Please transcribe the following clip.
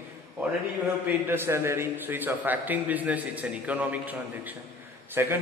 Already you have paid the salary, so it's affecting business, it's an economic transaction. Second.